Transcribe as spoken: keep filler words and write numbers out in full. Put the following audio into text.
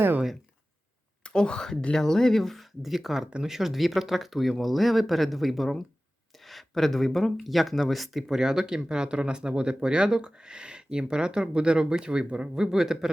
Леви. Ох, для левів дві карти. Ну що ж, дві протрактуємо. Леви перед вибором. Перед вибором, як навести порядок. Імператор у нас наводить порядок, і імператор буде робити вибор. Ви будете перед